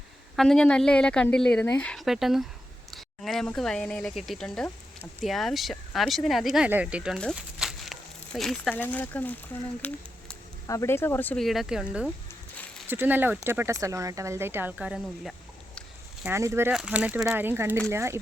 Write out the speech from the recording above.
അന്ന് ഞാൻ നല്ല ഇല കണ്ടില്ലായിരുന്നേ പെട്ടെന്ന്. അങ്ങനെ നമുക്ക് വയനയില കിട്ടിയിട്ടുണ്ട്. അത്യാവശ്യം ആവശ്യത്തിനധികം ഇല കിട്ടിയിട്ടുണ്ട്. അപ്പോൾ ഈ സ്ഥലങ്ങളൊക്കെ നോക്കുകയാണെങ്കിൽ അവിടെയൊക്കെ കുറച്ച് വീടൊക്കെ ഉണ്ട്. ചുറ്റും നല്ല ഒറ്റപ്പെട്ട സ്ഥലമാണ് കേട്ടോ, വലുതായിട്ട് ആൾക്കാരൊന്നുമില്ല. ഞാനിതുവരെ വന്നിട്ട് ഇവിടെ ആരെയും കണ്ടില്ല.